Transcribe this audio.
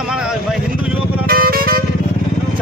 మన హిందూ యువకులను.